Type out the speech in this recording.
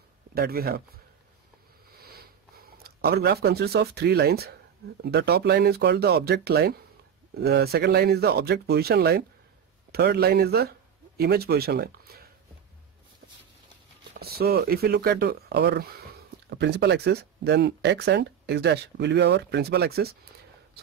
that we have. Our graph consists of three lines. The top line is called the object line, the second line is the object position line, third line is the image position line. So if you look at our principal axis, then x and x dash will be our principal axis.